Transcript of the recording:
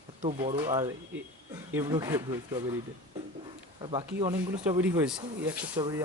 এত বড় আর এবড়ো খেবড়ো স্ট্রবেরিটা। আর বাকি অনেকগুলো স্ট্রবেরি হয়েছে, এই একটা স্ট্রবেরি।